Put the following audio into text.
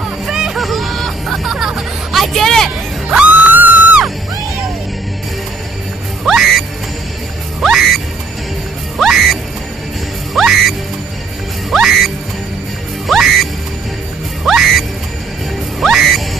I did it!